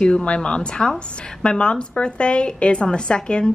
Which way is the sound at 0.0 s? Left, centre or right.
Left.